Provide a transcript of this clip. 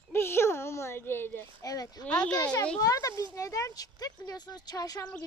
Benim ama dedi. Evet. Arkadaşlar, bu arada biz neden çıktık biliyorsunuz, çarşamba günü.